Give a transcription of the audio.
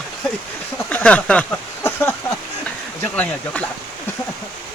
Joke lang yan, joke lang.